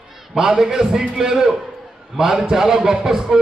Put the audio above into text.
మా దగ్గర సీట్ లేదు, మాది చాలా గొప్ప స్కూల్.